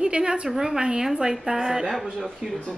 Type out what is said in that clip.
He didn't have to ruin my hands like that. So that was your cuticle.